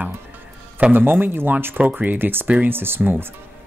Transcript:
From the moment you launch Procreate, the experience is smooth.